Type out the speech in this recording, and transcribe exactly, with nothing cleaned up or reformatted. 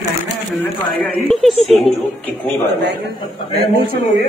मिलने तो आएगा ही। सेम जोक कितनी बार मारेगा? इमोशनल हो गया।